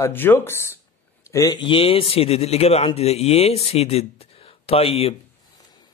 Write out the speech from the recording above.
Jokes؟ Yes, he did. الإجابة عندي yes, he did. طيب.